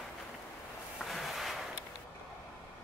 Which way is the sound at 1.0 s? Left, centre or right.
Centre.